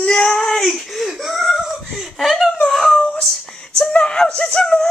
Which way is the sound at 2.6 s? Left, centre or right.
Centre.